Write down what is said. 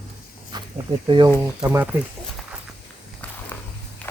At ito yung kamatis.